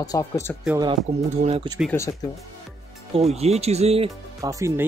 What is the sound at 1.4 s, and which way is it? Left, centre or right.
Speech, centre.